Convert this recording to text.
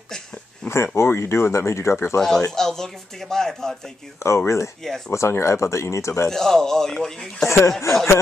What were you doing that made you drop your flashlight? I was looking to get my iPod, thank you. Oh, really? Yes. What's on your iPod that you need so bad? Oh, you can take my iPod.